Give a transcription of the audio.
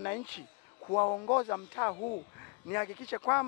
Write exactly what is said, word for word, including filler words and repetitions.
Wananchi kuwaongoza mtaa huu, nihakikishe kwamba.